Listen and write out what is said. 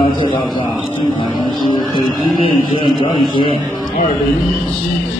介绍一下，进场的是北京电影学院表演学院2017。